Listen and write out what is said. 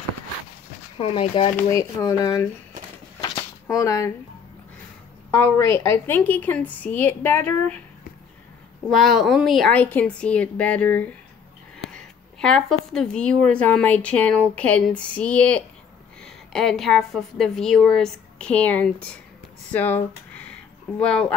Oh my god, wait, hold on. Hold on. Alright, I think you can see it better. Well, only I can see it better. Half of the viewers on my channel can see it, and half of the viewers can't. So, well,